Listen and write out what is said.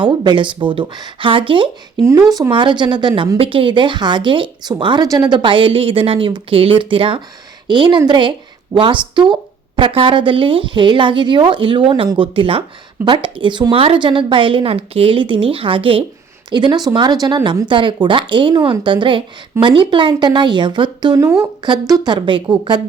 ನಾವು ಬೆಳೆಸ್ಬೋದು. ಹಾಗೆ ಇನ್ನೂ ಸುಮಾರು ಜನದ ನಂಬಿಕೆ ಇದೆ, ಹಾಗೆ ಸುಮಾರು ಜನದ ಬಾಯಲ್ಲಿ ಇದನ್ನು ನೀವು ಕೇಳಿರ್ತೀರ. ಏನಂದರೆ ವಾಸ್ತು ಪ್ರಕಾರದಲ್ಲಿ ಹೇಳಲಾಗಿದೆಯೋ ಇಲ್ವೋ ನಂಗೆ ಗೊತ್ತಿಲ್ಲ, ಬಟ್ ಸುಮಾರು ಜನದ ಬಾಯಲ್ಲಿ ನಾನು ಕೇಳಿದ್ದೀನಿ. ಹಾಗೆ ಇದನ್ನು ಸುಮಾರು ಜನ ನಂಬ್ತಾರೆ ಕೂಡ. ಏನು ಅಂತಂದರೆ, ಮನಿ ಪ್ಲ್ಯಾಂಟನ್ನು ಯಾವತ್ತೂ ಕದ್ದು ತರಬೇಕು. ಕದ್ದು.